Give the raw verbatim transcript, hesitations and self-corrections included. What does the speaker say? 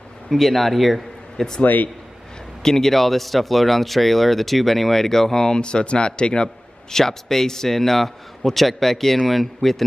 I'm getting out of here. It's late. Gonna get all this stuff loaded on the trailer, the tube anyway, to go home so it's not taking up shop space, and uh, we'll check back in when we hit the